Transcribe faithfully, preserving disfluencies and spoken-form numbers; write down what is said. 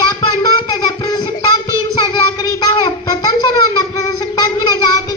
आपण भारताचा प्रजासत्ताक दिन साजरा करीत आहोत. प्रथम सर्वांना प्रजासत्ताक दिनाच्या हार्दिक.